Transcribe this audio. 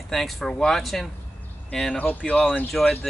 Thanks for watching, and I hope you all enjoyed